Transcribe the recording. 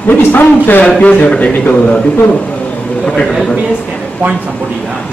Maybe some LPS have a technical people. But LPS can appoint somebody lah.